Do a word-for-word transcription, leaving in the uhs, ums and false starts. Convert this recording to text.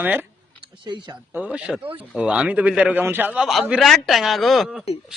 আমের? সেই স্বাদ। ও সত্যি। ও আমি তো বলতে পারবো কেমন স্বাদ, বাবা বিরাট টাঙা গো।